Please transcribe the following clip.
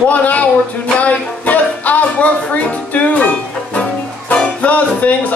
1 hour tonight if I were free to do the things.